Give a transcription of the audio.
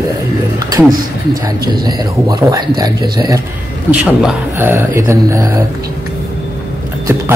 الكنز نتاع الجزائر، هو روح نتاع الجزائر. إن شاء الله إذا تبقى.